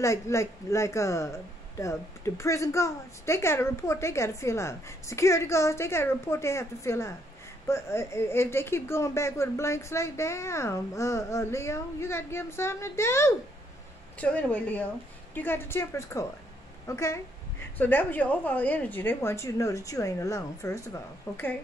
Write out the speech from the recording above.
Like the prison guards, they got a report they got to fill out. Security guards, they got a report they have to fill out. But if they keep going back with a blank slate, damn, Leo, you got to give them something to do. So anyway, Leo, you got the Temperance card, okay? So that was your overall energy. They want you to know that you ain't alone, first of all, okay?